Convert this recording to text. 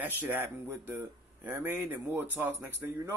That shit happened with the, you know what I mean? The more talks, next thing you know.